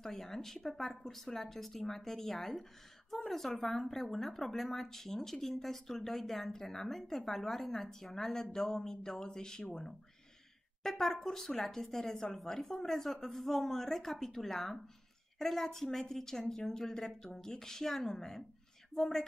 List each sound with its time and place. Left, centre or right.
0.0 s speech: centre
10.8 s speech: centre